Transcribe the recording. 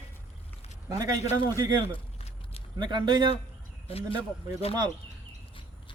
നിന്നെ കൈക്കിട്ടാൻ നോക്കിയിരിക്കായിരുന്നു. എന്നെ കണ്ടു കഴിഞ്ഞാൽ നിന്റെ ഇത് മാറും.